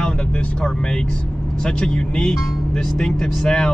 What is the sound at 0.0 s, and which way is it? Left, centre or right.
Vehicle, left.